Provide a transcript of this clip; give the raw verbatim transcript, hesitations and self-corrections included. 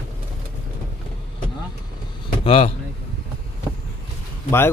હા, બાઈક.